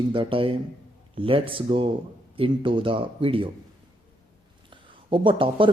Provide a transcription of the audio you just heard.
The time, let's go into the video. ಒಬ್ಬ topper.